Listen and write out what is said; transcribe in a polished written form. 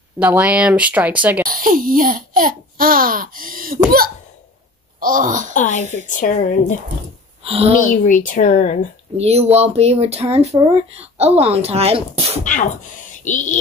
The lamb strikes again. Yeah. Oh, I've returned. Me return. You won't be returned for a long time. Ow.